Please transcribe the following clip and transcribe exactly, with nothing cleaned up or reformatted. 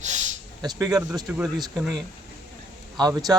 SP గారి దృష్టికి కూడా తీసుకుని ఆ విచారణ.